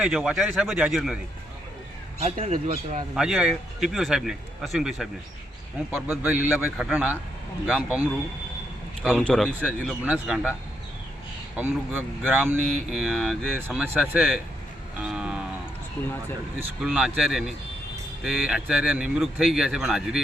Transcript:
જવું, આચાર્ય સાહેબ જ હાજર નથી. હાલ તેને રજૂઆત કરવા આવ્યા? આજે ટીપીઓ સાહેબને, અશ્વિનભાઈ સાહેબને. હું પરબતભાઈ લીલાભાઈ ખટાણા, ગામ પમરુ, તાલુકો ડીસા, જિલ્લો બનાસકાંઠા. પમરુ ગ્રામની જે સમસ્યા છે સ્કૂલના આચાર્યની, તે આચાર્ય નિમણૂક થઈ ગયા છે પણ હાજરી.